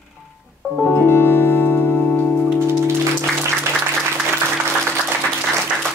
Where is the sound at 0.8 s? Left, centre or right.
Left.